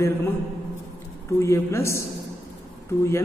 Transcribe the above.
இருக்குமா? 2a plus 2n.